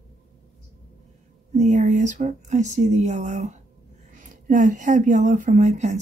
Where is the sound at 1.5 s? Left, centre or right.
Right.